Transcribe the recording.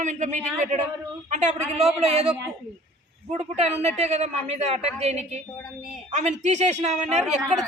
ఇంట్లో మీటింగ్ పెట్టడం అంటే అప్పటికి లోపల ఏదో గుడిపుటాను ఉన్నట్టే కదా మా మీద అటాక్ చేయనికి. ఆమెను తీసేసినామన్నారు. ఎక్కడ?